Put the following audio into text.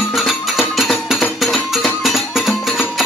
(no speech)